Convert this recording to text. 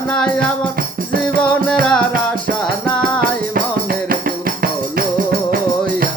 নাই, আমার জীবনের আর আশা নাই, মনের দুঃখ লইয়া।